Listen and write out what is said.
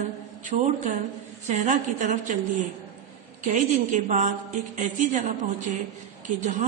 छोड़कर सहरा की तरफ चल दिए। कई दिन के बाद एक ऐसी जगह पहुंचे कि जहां।